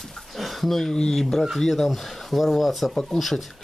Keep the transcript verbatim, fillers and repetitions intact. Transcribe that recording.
Ну и братве там ворваться, покушать.